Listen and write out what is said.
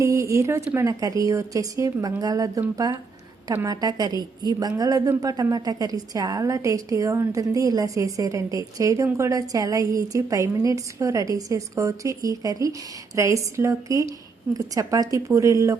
ఈరోజు మన కర్రీ వచ్చేసి బంగాళాదుంప టమాటా కర్రీ. ఈ బంగాళాదుంప టమాటా కర్రీ చాలా టేస్టీగా ఉంటుంది. ఇలా చేసారంటే చేయడం కూడా చాలా ఈజీ. 5 మినిట్స్లో రెడీ చేసుకోవచ్చు. ఈ కర్రీ రైస్లోకి ఇంకా చపాతీ పూరీల్లో.